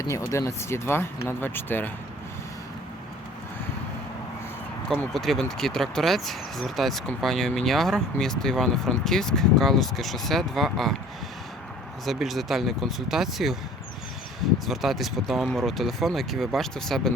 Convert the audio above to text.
11,2 на 24. Кому потрібен такий тракторець, звертайтеся в компанію Мініагро, місто Івано-Франківськ, Калуське шосе 2А. За більш детальною консультацією звертайтесь по номеру телефону, який ви бачите в себе.